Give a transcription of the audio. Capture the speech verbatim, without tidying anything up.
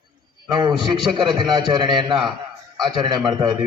ನಾವು ಶಿಕ್ಷಕರ ದಿನಾಚರಣೆಯನ್ನ ಆಚರಣೆ ಮಾಡ್ತಾ ಇದ್ದೀವಿ.